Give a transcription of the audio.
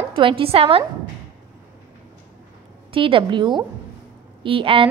27, TWENTY.